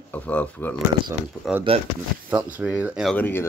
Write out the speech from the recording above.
I've forgotten where the song. Oh, that thumps me. I've got to get